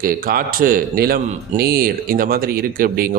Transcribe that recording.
காற்று, நிலம், நீர் இந்த மாதிரி இருக்குது அப்படிங்கும்.